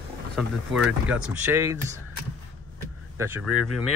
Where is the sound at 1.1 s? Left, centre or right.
Centre.